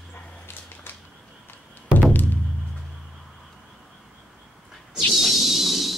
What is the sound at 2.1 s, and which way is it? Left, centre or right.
Music, left.